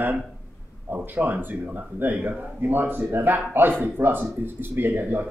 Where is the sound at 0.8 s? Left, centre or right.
Right.